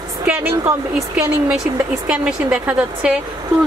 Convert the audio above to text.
Scanning machine, scan machine দেখা যাচ্ছে, টুল।